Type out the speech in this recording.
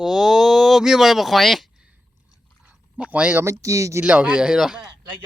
โอ้ มีใบบักหอย บักหอยก็ไม่จี้กินแล้วพี่ เห็นบ่ ระย